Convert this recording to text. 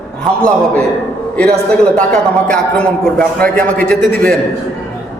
হামলা হবে, এই রাস্তায় গেলে ডাকাত আমাকে আক্রমণ করবে, আপনারা কি আমাকে যেতে দিবেন?